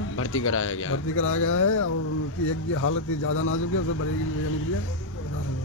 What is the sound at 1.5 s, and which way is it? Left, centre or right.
Speech, left.